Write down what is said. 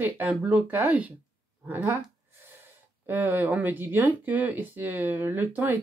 Un blocage, voilà. On me dit bien que le temps est